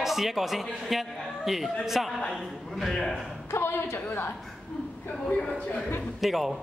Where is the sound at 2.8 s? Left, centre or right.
Centre.